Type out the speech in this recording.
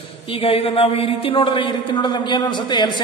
ಈಗ ಇದು ನಾವು ಈ ರೀತಿ ನೋಡಿದ್ರೆ ನಮ್ಗೆ ಏನು ಅನ್ಸುತ್ತೆ? ಎಲ್.